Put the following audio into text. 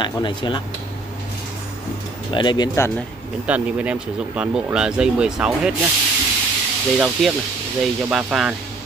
Tại con này chưa lắp. Vậy đây biến tần đây, biến tần thì bên em sử dụng toàn bộ là dây 16 hết nhá. Dây giao tiếp này, dây cho ba pha này.